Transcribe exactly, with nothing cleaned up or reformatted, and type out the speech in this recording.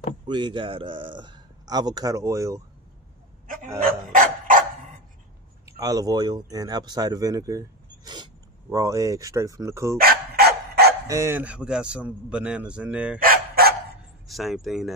We got uh, avocado oil, uh, olive oil, and apple cider vinegar. Raw egg straight from the coop. And we got some bananas in there. Same thing.